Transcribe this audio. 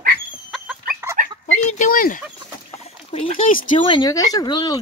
What are you doing? What are you guys doing? You guys are really